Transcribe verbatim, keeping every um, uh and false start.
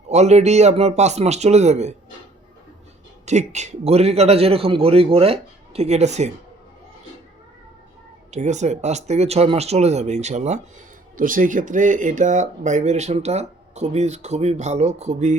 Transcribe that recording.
Already আপনার পাঁচ মাস চলে যাবে। ঠিক ঘড়ির কাঁটা যেরকম ঘড়ি ঘোরায়, ঠিক এটা সেম, ঠিক আছে? পাঁচ থেকে ছয় মাস চলে যাবে ইনশাল্লাহ। তো সেই ক্ষেত্রে এটা ভাইব্রেশনটা খুবই খুবই ভালো, খুবই।